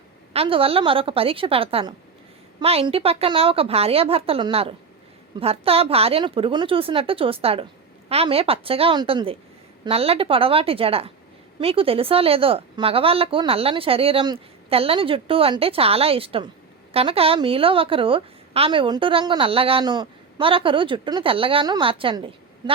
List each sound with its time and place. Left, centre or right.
0.3 s a woman's voice: right